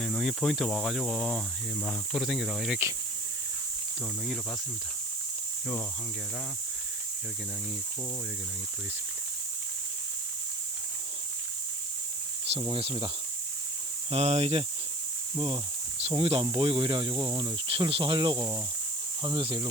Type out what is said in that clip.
능이 포인트 와가지고 막 돌아다니다가 이렇게 또 능이를 봤습니다. 요 한 개랑 여기 능이 있고 여기 능이 또 있습니다. 성공했습니다. 아, 이제 뭐 송이도 안 보이고 이래가지고 오늘 철수하려고 하면서 일로.